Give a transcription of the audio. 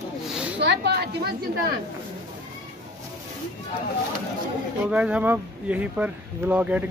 तो गाइस हम अब यहीं पर व्लॉग एंड।